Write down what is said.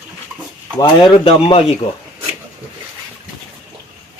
വയറ് ദമ്മാക്കിക്കോ.